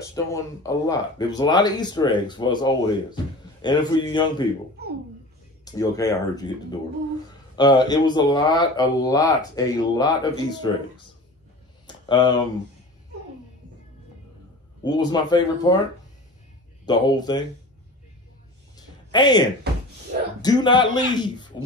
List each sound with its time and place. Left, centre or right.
0.1 s speech: centre
5.7 s speech: centre
12.1 s speech: centre
14.8 s speech: centre
16.8 s speech: centre
18.8 s a sound: centre
20.4 s speech: centre